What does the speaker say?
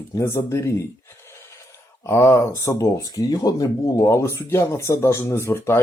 Не Задерій, а Садовський. Його не було, але суддя на це навіть не звертає.